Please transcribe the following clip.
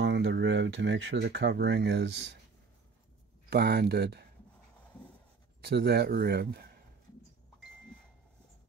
Along the rib to make sure the covering is bonded to that rib.